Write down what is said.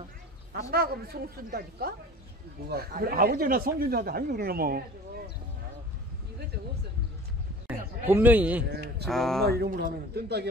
아빠가 송순다니까? 뭐가? 아버지나 성준자도 아니고 그러나 뭐. 본명이. 네, 지금 엄마 이름으로 하면 뜬다기.